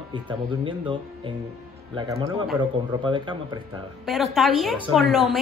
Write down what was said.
Y estamos durmiendo en la cama nueva, pero con ropa de cama prestada. Pero está bien, por lo menos.